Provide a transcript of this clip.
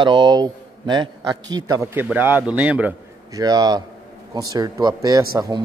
Farol, né? Aqui tava quebrado, lembra? Já consertou a peça, arrumou.